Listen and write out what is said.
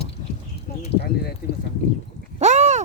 จานนี้แหละที่มันสั่ง